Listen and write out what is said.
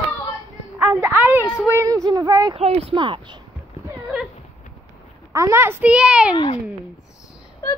And Alex wins in a very close match. And that's the end.